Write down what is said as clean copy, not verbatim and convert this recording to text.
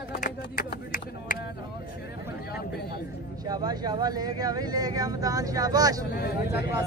खाने का जी कंपटीशन हो रहा है लाहौर शेर पंजाब पे। शाबाश शाबाश, ले गया भाई, ले गया मैदान, शाबाश।